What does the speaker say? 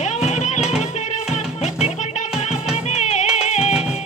உடல உசுருமா ஒட்டிக்கொண்ட மாமனே.